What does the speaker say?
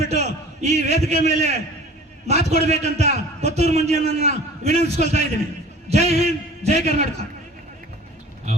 ಬಿಟ್ಟು ಈ ವೇದಿಕೆ ಮೇಲೆ ಮಾತು ಕೊಡ್ಬೇಕಂತ ಕೊತ್ತೂರು ಮಂಜಿಯನ್ನ ವಿನಂತಿಸ್ಕೊಳ್ತಾ ಇದ್ದೀನಿ. ಜೈ ಹಿಂದ್, ಜೈ ಕರ್ನಾಟಕ.